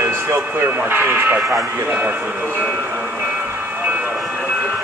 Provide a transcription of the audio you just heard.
It's still clear Martinez by the time you get to Martinez.